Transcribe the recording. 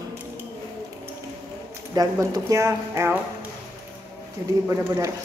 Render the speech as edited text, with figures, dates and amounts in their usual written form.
Dan bentuknya L. Jadi benar-benar.